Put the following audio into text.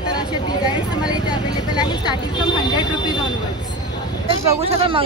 तर असे डिझाईन्स तुम्हाला इथे अवेलेबल आहे, starting from ₹100 onwards. बघू शकता.